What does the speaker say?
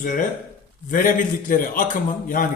Üzere verebildikleri akımın yani